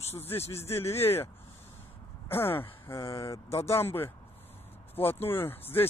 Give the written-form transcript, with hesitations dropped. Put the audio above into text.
Что здесь везде левее, до дамбы вплотную. Здесь.